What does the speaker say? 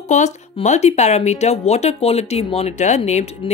Cost multi-parameter water quality monitor named